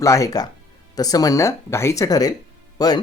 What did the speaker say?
आहे का? तसं म्हणणं घाईचं ठरेल, पण.